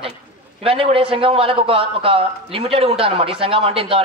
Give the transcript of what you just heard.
ఇవన్నీ కూడా ఏ సంఘం వాళ్ళకి ఒక లిమిటెడ్ ఉంటుంది అనమాట. ఈ సంఘం అంటే ఇంత.